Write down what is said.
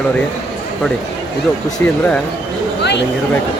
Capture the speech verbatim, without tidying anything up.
ನೋಡಿ ನೋಡಿ, ಇದು ಖುಷಿ ಅಂದರೆ ಹಿಂಗಿರ್ಬೇಕು.